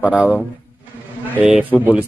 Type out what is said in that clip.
Parado, futbolista.